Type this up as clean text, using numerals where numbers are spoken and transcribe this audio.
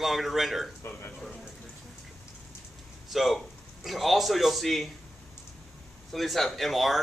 Longer to render. So also you'll see some of these have MR.